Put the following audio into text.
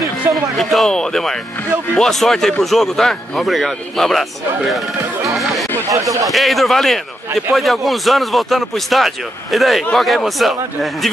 Então, Ademar, boa sorte aí pro jogo, tá? Obrigado. Um abraço. Obrigado. Ei, Durvalino, depois de alguns anos voltando pro estádio, e daí, qual que é a emoção?